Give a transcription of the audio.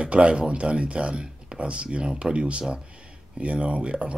Clive Hunt on it, and as you know, producer. You know, we have